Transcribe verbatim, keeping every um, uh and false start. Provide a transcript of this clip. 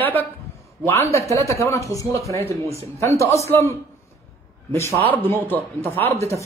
لعبك، وعندك ثلاثة كمان هتخصموا لك في نهاية الموسم. فانت أصلا مش في عرض نقطة، انت في عرض.